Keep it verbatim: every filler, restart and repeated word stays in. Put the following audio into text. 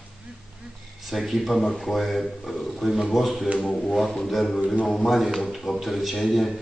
Sa ekipama koje, kojima gostujemo u ovakvom derbiju ili imamo manje opterećenje.